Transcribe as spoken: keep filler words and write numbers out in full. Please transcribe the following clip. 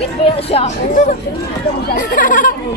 Kaya siya.